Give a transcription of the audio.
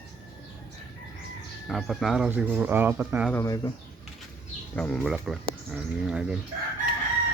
4 na araw siguro. 4 na araw na ito. Tama, bulaklak. Ano yung idol.